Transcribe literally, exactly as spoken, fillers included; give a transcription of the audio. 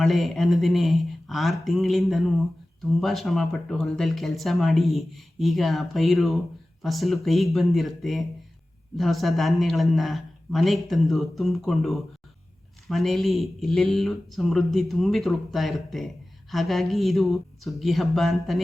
ಮಳೆ ಅನ್ನದೇ ಆರು ತಿಂಗಳಿಂದನೂ ತುಂಬ ಶ್ರಮಪಟ್ಟು ಹೊಲದಲ್ಲಿ ಕೆಲಸ ಮಾಡಿ ಈಗ ಪೈರು ಫಸಲು ಕೈಗೆ ಬಂದಿರುತ್ತೆ. ದವಸ ಧಾನ್ಯಗಳನ್ನು ಮನೆಗೆ ತಂದು ತುಂಬಿಕೊಂಡು ಮನೇಲಿ ಎಲ್ಲೆಲ್ಲೂ ಸಮೃದ್ಧಿ ತುಂಬಿ ತುಳುಕ್ತಾ ಇರುತ್ತೆ. ಹಾಗಾಗಿ ಇದು ಸುಗ್ಗಿ ಹಬ್ಬ ಅಂತಲೇ.